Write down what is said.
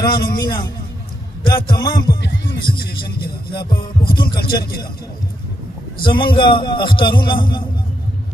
مینه دا تمام په پښتون اسوسییشن کې ده، دا په پښتون کلچر کې ده. زمونږ اخترونه.